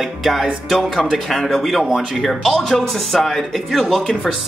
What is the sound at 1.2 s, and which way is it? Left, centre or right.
Speech, centre.